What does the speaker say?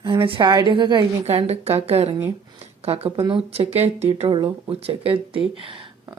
അങ്ങനെ ചാടിയൊക്കെ കഴിഞ്ഞിക്കാണ്ട് കാക്ക ഇറങ്ങി. കാക്കപ്പം ഉച്ചക്കേ എത്തിയിട്ടുള്ളൂ. ഉച്ചക്ക് എത്തി.